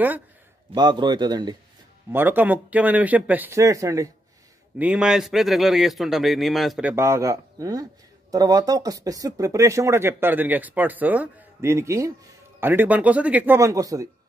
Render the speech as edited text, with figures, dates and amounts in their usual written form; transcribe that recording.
బాగా గ్రో అవుతుందండి. మరొక ముఖ్యమైన విషయం పెస్టిసైడ్స్ అండి. Neem oil spray రెగ్యులర్గా చేస్తుంటాం, neem oil spray బాగా. తర్వాత ఒక స్పెసిఫిక్ ప్రిపరేషన్ కూడా చెప్తారు దీనికి ఎక్స్పర్ట్స్. దీనికి అన్నిటికి పనికి వస్తుంది, దీనికి ఎక్కువ పనికి వస్తుంది.